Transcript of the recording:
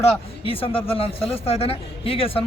ಈ ಸಂದರ್ಭದಲ್ಲಿ ನಾನು ಸಲ್ಲಿಸ್ತಾ ಇದ್ದೇನೆ. ಹೀಗೆ.